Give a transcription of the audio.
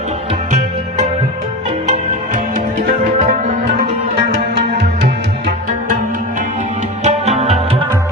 (no speech)